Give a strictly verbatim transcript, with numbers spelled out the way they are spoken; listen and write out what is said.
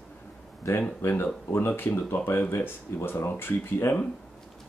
Then when the owner came to Toa Payoh Vets, it was around three P M.